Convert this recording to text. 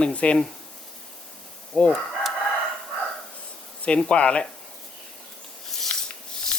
1 เซน โอ้ เซนกว่าแหละ